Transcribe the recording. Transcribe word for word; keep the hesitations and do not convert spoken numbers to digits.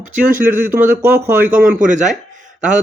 সৃজনশীলের যদি তোমাদের ক খ কমন পড়ে যায়, তাহলে।